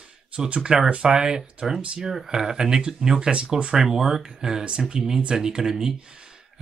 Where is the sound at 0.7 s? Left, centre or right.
Centre.